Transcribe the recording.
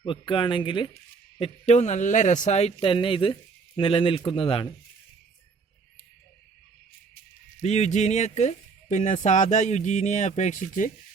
വെക്കുകയാണെങ്കിൽ ഏറ്റവും നല്ല രസമായിട്ട് തന്നെ ഇത് നിലനിൽക്കുന്നതാണ്. ഇത് യുജീനിയക്ക് പിന്നെ സാധാ യുജീനിയെ അപേക്ഷിച്ച്